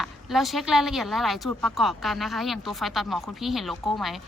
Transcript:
เราเช็ครายละเอียดหลาย ๆ จุดประกอบกันนะคะ อย่างตัวไฟตัดหมอกคุณพี่เห็นโลโก้ไหม